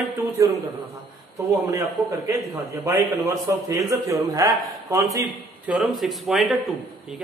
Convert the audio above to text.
2 theorem करना था, तो वो हमने आपको करके दिखा दिया। By converse of Thales theorem है, कौन सी थ्योरम? 6.2, ठीक है।